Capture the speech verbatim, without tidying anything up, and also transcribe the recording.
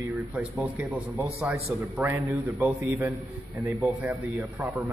We replaced both cables on both sides, so they're brand new, they're both even, and they both have the uh, proper amount.